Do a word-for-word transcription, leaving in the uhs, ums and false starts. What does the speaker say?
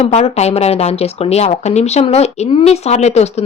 పాటు టైమర్ అనేది ఆన్ చేసుకోండి. ఆ ఒక్క నిమిషంలో ఎన్ని సార్లు అయితే వస్తుందో.